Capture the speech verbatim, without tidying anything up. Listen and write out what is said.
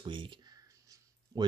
Week.